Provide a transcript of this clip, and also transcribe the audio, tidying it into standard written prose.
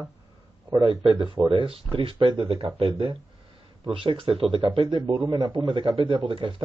χωράει 5 φορές, 3, 5, 15. Προσέξτε, το 15 μπορούμε να πούμε 15 από 17.